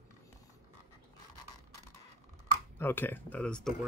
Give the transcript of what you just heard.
Okay, that is the worst.